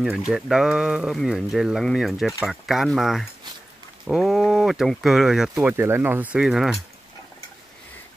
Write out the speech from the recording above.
Nhọn chế đỡ, nhọn chế lắng, nhọn chế bạc can mà. Ô, trong cơ rồi tua chỉ lấy nó xí nữa nè.